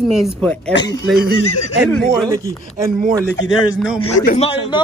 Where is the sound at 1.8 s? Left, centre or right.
Centre.